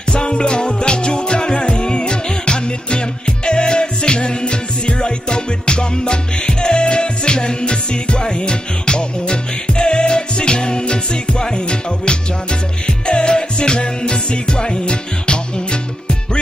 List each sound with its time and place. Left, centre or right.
0.1 s music: left